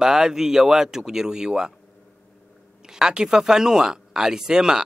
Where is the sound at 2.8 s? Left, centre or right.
Centre.